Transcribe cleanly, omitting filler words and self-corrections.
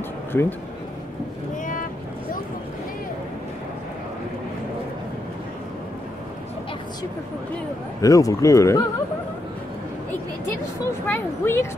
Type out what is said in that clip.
Griend? Ja, heel veel kleuren. Echt super veel kleuren. Heel veel kleuren, hè? Dit is volgens mij een goede.